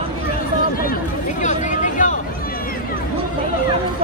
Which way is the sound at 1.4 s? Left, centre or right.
Left.